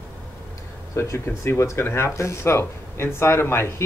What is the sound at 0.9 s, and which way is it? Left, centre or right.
Speech, left.